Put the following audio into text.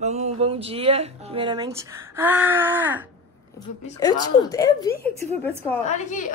Vamos, bom dia, primeiramente. Ah! Eu fui pra escola. Eu te contei, eu vi que você foi pra escola. Olha aqui.